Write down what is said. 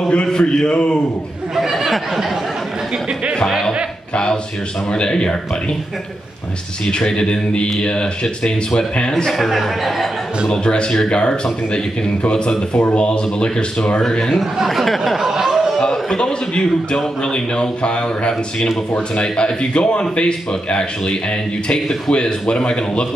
Good for you. Kyle's here somewhere. There you are, buddy. Nice to see you traded in the shit-stained sweatpants for a little dressier garb, something that you can go outside the four walls of a liquor store in. For those of you who don't really know Kyle or haven't seen him before tonight, if you go on Facebook, actually, and you take the quiz, what am I going to look